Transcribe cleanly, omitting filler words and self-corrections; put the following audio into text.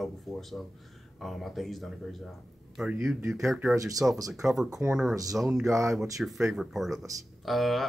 Before, so I think he's done a great job. Do you characterize yourself as a cover corner, a zone guy? What's your favorite part of this?